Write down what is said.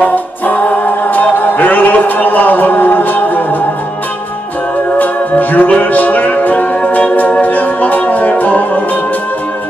Hear the flowers grow. You lay sleeping in my arms.